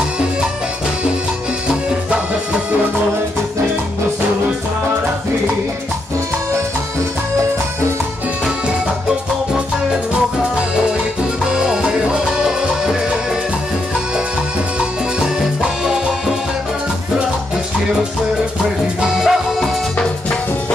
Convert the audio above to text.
Sabes que este amor que tengo solo es para ti. Tanto como te he rogado y tú no me oyes. Por favor no me maltrates, quiero ser feliz.